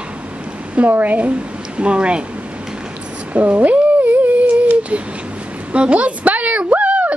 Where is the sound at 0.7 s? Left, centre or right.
Right.